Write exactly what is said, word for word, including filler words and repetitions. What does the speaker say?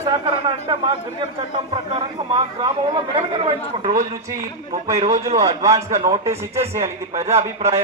సేకరణ అంటే మా గిరిజన చట్టం ప్రకారంగా మా గ్రామంలో మేము నిర్వహించుకుంటాం. రోజు నుంచి ముప్పై రోజులు అడ్వాన్స్ గా నోటీస్ ఇచ్చేసేయాలి. ఇది ప్రజా అభిప్రాయం.